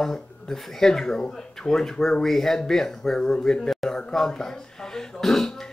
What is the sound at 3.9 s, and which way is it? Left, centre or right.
Throat clearing, centre.